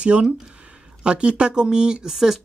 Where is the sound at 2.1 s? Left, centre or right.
Centre.